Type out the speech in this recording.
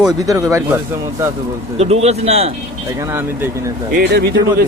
কই ভিতরে কই বাইর কর। মরিচের মধ্যে আছে বলছে। তো ঢুকেছে না। এখানে আমি দেখি না স্যার। এটার ভিতরে ঢুকেছে।